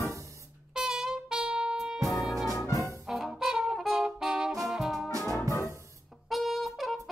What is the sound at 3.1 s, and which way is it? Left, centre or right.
Music, centre.